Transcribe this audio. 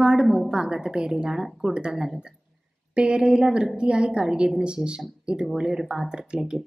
ഒരുപാട് മൂപ്പാകാത്ത പേരയിലാണ് കൂടുതൽ നല്ലത്. പേരയില വൃത്തിയായി കഴുകിയതിന് ശേഷം ഇതുപോലെ ഒരു പാത്രത്തിലേക്ക്.